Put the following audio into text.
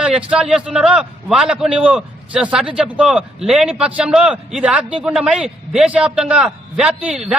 ఎక్స్ట్రాలు చేస్తున్నారో వాళ్లకు నీవు సర్ది చెప్పుకో. లేని పక్షంలో ఇది అగ్నిగుండమై దేశవ్యాప్తంగా వ్యాప్తి.